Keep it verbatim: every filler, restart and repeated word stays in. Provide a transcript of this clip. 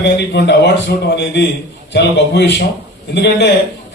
కానీ ఇటువంటి అవార్డ్స్ ఇవ్వడం అనేది చాలా గొప్ప విషయం. ఎందుకంటే.